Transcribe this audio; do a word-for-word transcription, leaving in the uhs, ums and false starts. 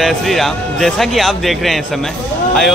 जय श्री राम। जैसा कि आप देख रहे हैं इस समय।